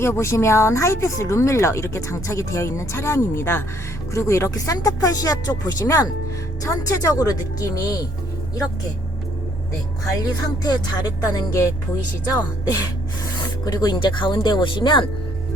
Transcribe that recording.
여기 보시면 하이패스 룸밀러 이렇게 장착이 되어 있는 차량입니다. 그리고 이렇게 센터페시아 쪽 보시면 전체적으로 느낌이 이렇게 네, 관리 상태 잘했다는 게 보이시죠? 네. 그리고 이제 가운데 보시면